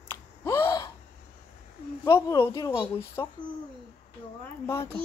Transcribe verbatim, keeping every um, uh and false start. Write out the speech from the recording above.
헉! 러블 어디로 가고 있어? 맞아.